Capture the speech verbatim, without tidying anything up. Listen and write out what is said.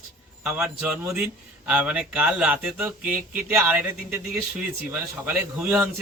আমার জন্মদিন। আর মানে কাল রাতে তো কেক কেটে আড়াইটা তিনটের দিকে শুয়েছি, মানে সকালে ঘুমই ভাঙছে।